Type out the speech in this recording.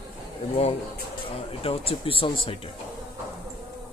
এবং এটা হচ্ছে পিছন সাইডে।